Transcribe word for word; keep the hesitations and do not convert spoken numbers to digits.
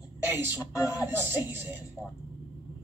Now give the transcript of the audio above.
Ace won the season.